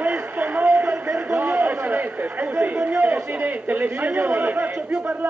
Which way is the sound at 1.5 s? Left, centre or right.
Right.